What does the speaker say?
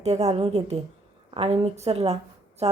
घालून घेते आणि मिक्सरला.